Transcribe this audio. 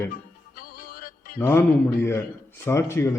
நான் உம்முடைய சாட்சிகளை.